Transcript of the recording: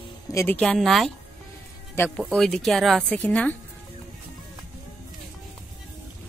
এদিকে আর নাই, দেখবো ওইদিকে আরো আছে কিনা।